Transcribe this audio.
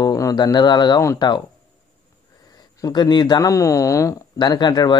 నువ్వు ధన్యురాలుగా ఉంటావు. ఇంకా నీ ధనము దానికంటే.